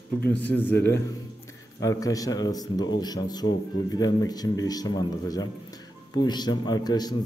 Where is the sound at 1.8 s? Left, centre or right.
Centre.